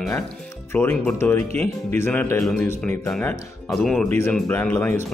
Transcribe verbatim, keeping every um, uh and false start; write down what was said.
Flooring பொறுத்த வரைக்கும் designer tail வந்து யூஸ் பண்ணியிருக்காங்க. அதுவும் ஒரு டீசன்ட் பிராண்டில் தான் யூஸ்.